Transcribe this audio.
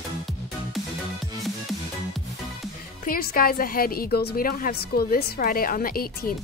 Clear skies ahead, Eagles. We don't have school this Friday on the 18th.